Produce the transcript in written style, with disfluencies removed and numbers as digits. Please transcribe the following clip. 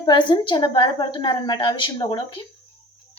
Person చాలా బాధపడుతున్నారనమాట ఆ విషయంలో కూడా. ఓకే.